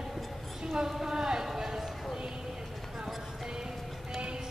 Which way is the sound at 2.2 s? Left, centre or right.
Right.